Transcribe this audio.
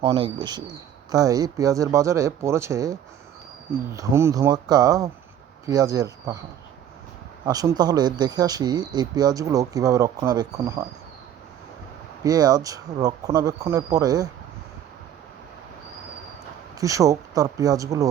অনেক বেশি। তাই পেঁয়াজের বাজারে পড়েছে ধুমধুমাক্কা পেঁয়াজের পাহাড়। আসুন তাহলে দেখে আসি এই পেঁয়াজগুলো কীভাবে রক্ষণাবেক্ষণ হয়। পেঁয়াজ রক্ষণাবেক্ষণের পরে কৃষক তার পেঁয়াজগুলো।